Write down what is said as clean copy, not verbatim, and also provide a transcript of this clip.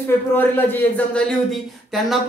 फेब्रुवारीला जी एक्झाम झाली होती त्यांना.